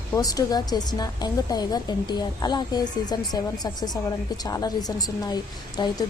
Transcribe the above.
హోస్టుగా చేసిన young tiger NTR. అలాగే season 7 success అవ్వడానికి చాలా రీజన్స్ ఉన్నాయి. రైతు.